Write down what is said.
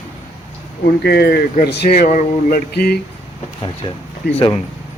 उनके घर से और वो लड़की। अच्छा। तीन। सब।